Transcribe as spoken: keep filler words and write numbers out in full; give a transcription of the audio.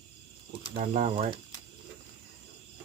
อุดด้านล่างไว้